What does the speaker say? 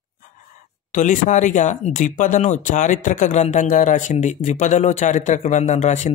తొలిసారిగా ద్విపదను చారిత్రక గ్రంథంగా రాసింది. ద్విపదలో చారిత్రక గ్రంథం రాసింది.